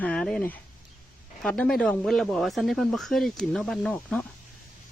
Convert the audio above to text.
หาเด้นี่ ผัดหน่อไม้ดองเบิดแล้วบ่ว่าซั่นเด้ เพิ่นบ่เคยได้กินเนาะ บ้านนอกเนาะ